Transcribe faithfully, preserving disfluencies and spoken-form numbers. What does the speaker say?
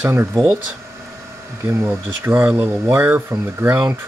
hundred volts. Again, we'll just draw a little wire from the ground.